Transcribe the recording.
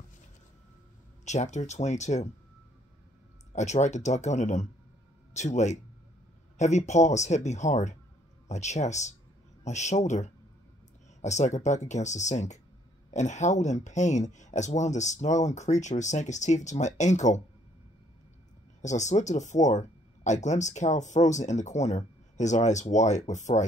Chapter 22. I tried to duck under them. Too late. Heavy paws hit me hard. My chest. My shoulder. I staggered back against the sink and howled in pain as one of the snarling creatures sank his teeth into my ankle. As I slid to the floor, I glimpsed Cal frozen in the corner, his eyes wide with fright.